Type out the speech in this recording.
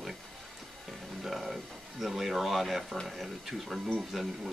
And then later on, after I had a tooth removed, then